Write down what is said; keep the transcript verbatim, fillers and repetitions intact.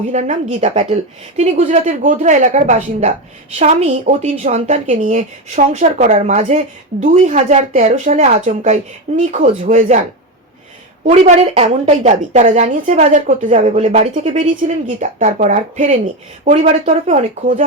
মহিলার নাম গীতা প্যাটেল। তিনি গুজরাটের গোধরা এলাকার বাসিন্দা। স্বামী ও তিন সন্তানকে নিয়ে সংসার করার মাঝে দুই হাজার তেরো সালে আচমকাই নিখোঁজ হয়ে যান। পরিবারের এমনটাই দাবি। তারা জানিয়েছে, বাজার করতে যাবে বলে বাড়ি থেকে বেরিয়েছিলেন গীতা, তারপর আর ফেরেননি। পরিবারের তরফে অনেক খোঁজা।